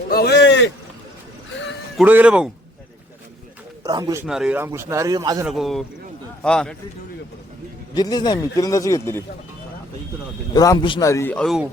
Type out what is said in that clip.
कुठे गेले भाऊ? रामकृष्ण हरी, रामकृष्ण हरी. माझं नको. हा, घेतलीच नाही मी, किरणदाची घेतलेली. रामकृष्ण हरी. अयो.